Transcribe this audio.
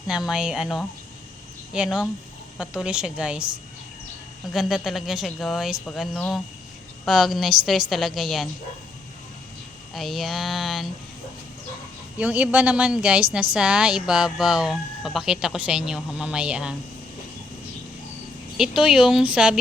Na may ano, yan o, patuloy siya, guys. Maganda talaga siya, guys, pag ano, pag na-stress talaga yan. Ayan. Yung iba naman, guys, nasa ibabaw. Papakita ko sa inyo mamaya ha. Ito yung sabi.